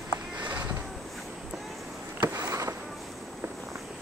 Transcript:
(no speech)